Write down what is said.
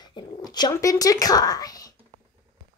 And we'll jump into Kai.